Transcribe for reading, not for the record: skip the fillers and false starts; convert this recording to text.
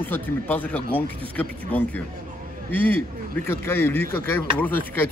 Пуснати ми пазеха гонките, скъпите гонки. И викат, кай Илийка, кай връзва си, кай.